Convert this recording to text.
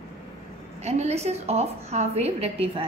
Analysis of half wave rectifier.